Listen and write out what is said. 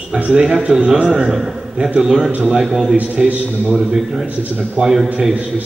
So they have to learn to like all these tastes in the mode of ignorance. It's an acquired taste. We